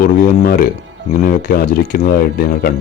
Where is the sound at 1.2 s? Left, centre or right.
Left.